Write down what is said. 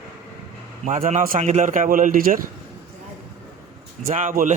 माझं नाव सांगितल्यावर काय बोलाल टीचर? जा बोल.